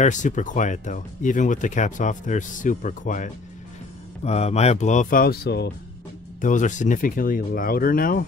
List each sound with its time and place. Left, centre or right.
0.0 s speech: left
6.4 s speech: left